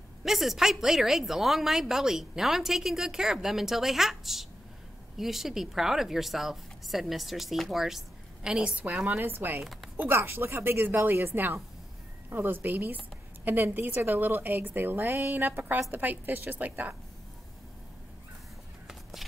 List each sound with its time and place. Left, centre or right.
0.2 s a woman's voice: centre; by 16.9 s right